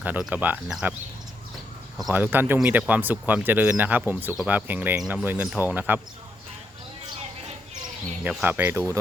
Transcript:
คันรถกระบะนะครับ ขอให้ทุกท่านจงมีแต่ความสุขความเจริญนะครับ ผมสุขภาพแข็งแรงร่ำรวยเงินทองนะครับ นี่เดี๋ยวพาไปดู